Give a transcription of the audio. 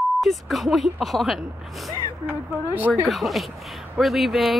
is going on? We're going. We're leaving.